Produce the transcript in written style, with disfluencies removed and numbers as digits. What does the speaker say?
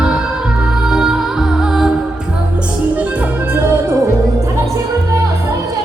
당신이 던져놓은. 다 같이 해볼까요?